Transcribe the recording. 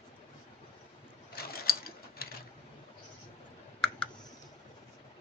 (no speech)